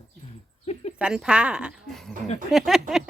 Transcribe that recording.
สันผ้า